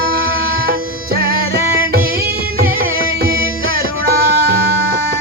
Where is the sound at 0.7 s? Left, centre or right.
Right.